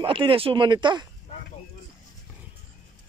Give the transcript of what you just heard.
Ati niya suman ita.